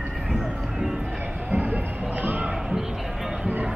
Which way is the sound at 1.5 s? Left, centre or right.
Right.